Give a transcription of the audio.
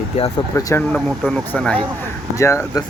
ते असं प्रचंड मोठं नुकसान आहे. ज्या जसं.